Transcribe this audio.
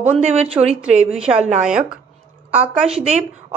পবনদেবের চরিত্রে বিশাল নায়ক, আকাশদেব।